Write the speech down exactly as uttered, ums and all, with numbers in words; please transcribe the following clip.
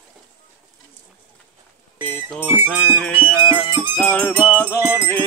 Bendito sea Salvador.